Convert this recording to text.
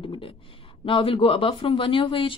Now we'll go above from 1 year of age.